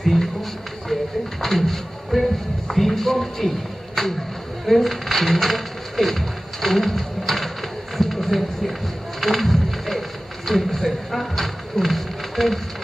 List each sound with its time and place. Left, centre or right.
0.0 s speech: centre
1.4 s speech: centre
8.0 s a sound: centre